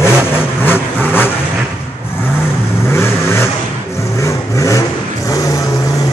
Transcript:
(no speech)